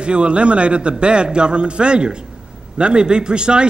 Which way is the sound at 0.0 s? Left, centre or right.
Right.